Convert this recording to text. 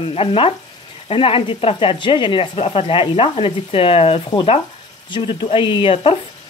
النار. هنا عندي الطرف تاع الدجاج، يعني على حسب الافراد العائلة. أنا ديت الفخوضه، تنجموا تدوا اي طرف.